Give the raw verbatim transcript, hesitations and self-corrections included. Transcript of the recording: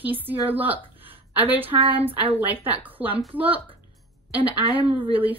Piecier look. Other times I like that clumped look, and I am really